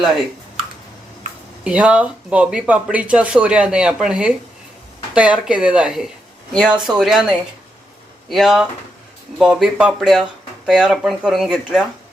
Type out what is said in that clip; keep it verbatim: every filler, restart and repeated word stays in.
आहे. ह्या बॉबी पापडीच्या सोऱ्याने आपण हे तयार केलेलं आहे. या सोऱ्याने या बॉबी पापड्या तयार आपण करून घेतल्या.